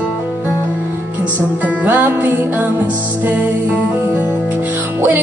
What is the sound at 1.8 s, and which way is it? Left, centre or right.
Music, right.